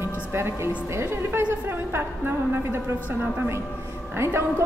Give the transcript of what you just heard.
Gente espera que ele esteja, ele vai sofrer um impacto na vida profissional também. Então,